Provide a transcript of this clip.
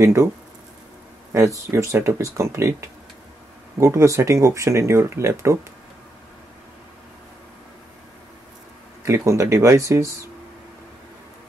Window as your setup is complete. Go to the setting option in your laptop. Click on the devices.